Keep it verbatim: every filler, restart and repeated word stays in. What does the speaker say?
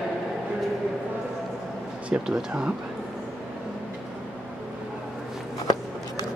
See up to the top.